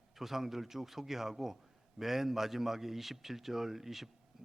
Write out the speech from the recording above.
조상들을 쭉 소개하고 맨 마지막에 27절,